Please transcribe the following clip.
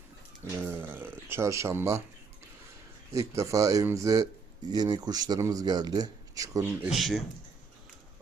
Çarşamba. İlk defa evimize yeni kuşlarımız geldi. Çiko'nun eşi.